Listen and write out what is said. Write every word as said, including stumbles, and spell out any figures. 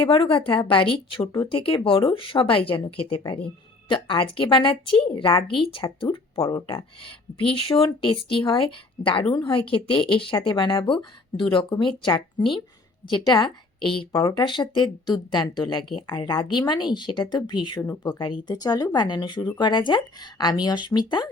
বড় কথা, বাড়ির ছোট থেকে বড় সবাই যেন খেতে পারে। তো আজকে বানাচ্ছি রাগি ছাতুর পরোটা। ভীষণ টেস্টি হয়, দারুণ হয় খেতে। এর সাথে বানাবো দু রকমের চাটনি, যেটা এই পরোটার সাথে দুর্দান্ত লাগে। আর রাগি মানেই সেটা তো ভীষণ উপকারী। তো চলো বানানো শুরু করা যাক। আমি অস্মিতা।